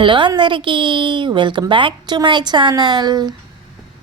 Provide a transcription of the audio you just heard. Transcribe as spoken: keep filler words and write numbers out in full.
Hello అందరికీ, welcome back to my channel.